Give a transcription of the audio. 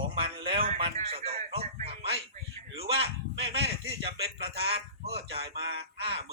ของมันแล้วมันสะเดาะเคราะห์ทำให้หรือว่าแม่ๆที่จะเป็นประธานก็จ่ายมา